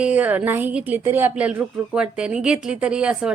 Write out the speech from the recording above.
नाही घेतली तरी आपल्याला रुकरुक वाटते आणि घेतली तरी असं.